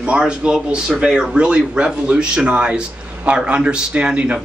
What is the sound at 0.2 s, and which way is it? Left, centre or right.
A man's voice, centre.